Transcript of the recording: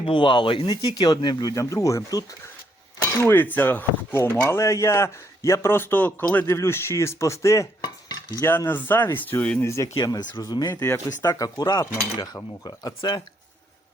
Бувало, і не тільки одним людям, другим. Тут чується в кому, але я просто, коли дивлюсь чиїсь пости, я не з завістю і не з якимись, розумієте, якось так акуратно, бляха-муха. А це.